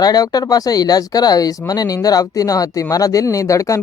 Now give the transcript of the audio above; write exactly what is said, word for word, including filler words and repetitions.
Doctor પાસે ઈલાજ કરાવીશ. મને નીંદર આવતી ન હતી. મારા દિલની ધડકન.